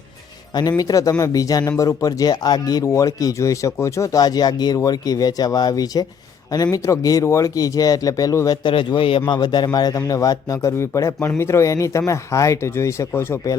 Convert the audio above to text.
અને મિત્રો, તમે બીજા નંબર ઉપર જે આ ગીર ઓળકી જોઈ શકો છો, તો આજે આ ગીર ઓળકી વેચાવા આવી છે. અને મિત્રો, ગીર ઓળકી છે એટલે પેલું વેતર જ હોય, એમાં વધારે મારે તમને વાત ન કરવી પડે. પણ મિત્રો, એની તમે હાઇટ જોઈ શકો છો. પહેલાં.